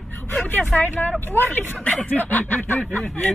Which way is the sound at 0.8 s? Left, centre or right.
Left.